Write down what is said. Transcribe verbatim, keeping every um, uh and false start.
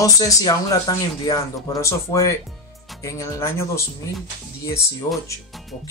No sé si aún la están enviando, pero eso fue en el año dos mil dieciocho.